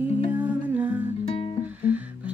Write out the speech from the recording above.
Enough.